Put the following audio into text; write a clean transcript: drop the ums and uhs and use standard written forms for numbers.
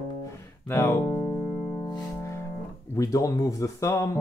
Now, we don't move the thumb.